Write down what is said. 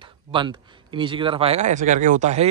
बंद, नीचे की तरफ आएगा, ऐसे करके होता है।